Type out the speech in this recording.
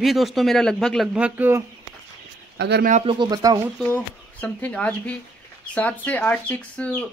भी दोस्तों मेरा लगभग अगर मैं आप लोगों को बताऊं तो समथिंग आज भी 7 से 8 चिक्स।